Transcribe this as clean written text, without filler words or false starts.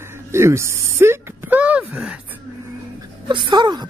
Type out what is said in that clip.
You sick pervert. What's that all